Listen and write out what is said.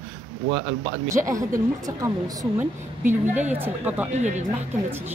والبعض. جاء هذا الملتقى موسوما بالولاية القضائية للمحكمة.